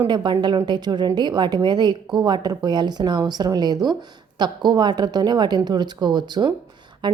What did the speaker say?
ఉండే బండలు ఉంటాయి చూడండి, వాటి మీద ఎక్కువ వాటర్ పోయాల్సిన అవసరం లేదు. తక్కువ వాటర్తోనే వాటిని తుడుచుకోవచ్చు.